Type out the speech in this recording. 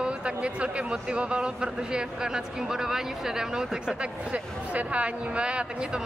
Tak mě celkem motivovalo, protože je v kanadském bodování přede mnou, tak se tak předháníme a tak mě to